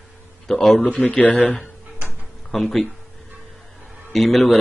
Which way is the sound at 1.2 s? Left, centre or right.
Left.